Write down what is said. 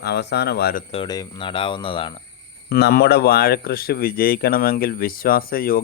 അവസാന വാരത്തോടെയും നടാവുന്നതാണ്. നമ്മുടെ വാഴക്കൃഷി വിജയിക്കണമെങ്കിൽ വിശ്വാസയോഗ്യ.